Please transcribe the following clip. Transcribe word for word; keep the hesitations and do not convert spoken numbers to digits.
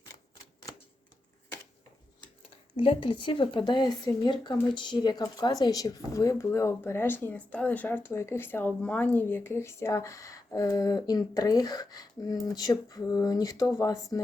Для тельців випадає семірка мечів, яка вказує, щоб ви були обережні, не стали жертвою якихось обманів, якихось е, інтриг, щоб ніхто вас не